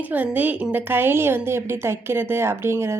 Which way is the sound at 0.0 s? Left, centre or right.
Right.